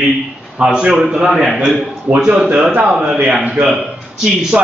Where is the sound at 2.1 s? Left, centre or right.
Right.